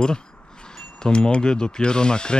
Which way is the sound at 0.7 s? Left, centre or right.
Left.